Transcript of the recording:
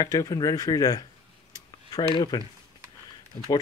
Open, ready for you to pry it open. Unfortunately,